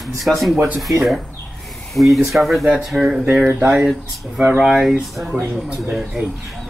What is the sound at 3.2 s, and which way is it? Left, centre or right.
Speech, right.